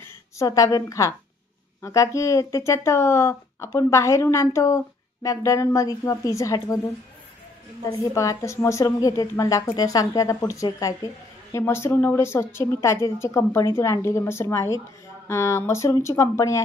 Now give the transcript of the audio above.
स्वतः पण खा, का की त्याच्यात आपण बाहेरून आणतो मॅकडॉनल्डमध्ये किंवा पिझ्झा हटमधून. तर हे बघा, आता मशरूम घेते, तुम्हाला दाखवते, सांगते आता पुढचे काय ते. हे मशरूम एवढे स्वच्छ मी ताजे त्याच्या कंपनीतून आणलेले मशरूम आहेत. मशरूमची कंपनी आहे.